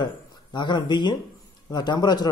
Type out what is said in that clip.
நகரம் பியும் அந்த டெம்பரேச்சர்.